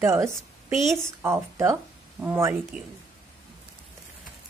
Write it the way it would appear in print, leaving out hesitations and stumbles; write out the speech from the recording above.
The space of the molecule.